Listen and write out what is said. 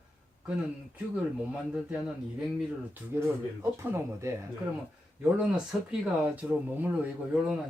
그는 규격을 못 만들 때는 200mm로 두 개를 엎어 놓으면 돼. 네. 그러면 요로는 습기가 주로 머물러 있고 요로는.